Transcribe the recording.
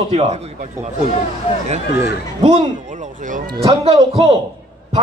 문 잠가놓고.